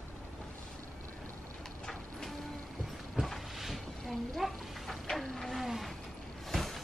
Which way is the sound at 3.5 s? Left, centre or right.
Centre.